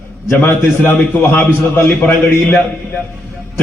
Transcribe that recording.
ജമാഅത്ത് ഇസ്ലാമിക്ക് വഹാബിസത്തെ തള്ളിപ്പറയാൻ കഴിയില്ല.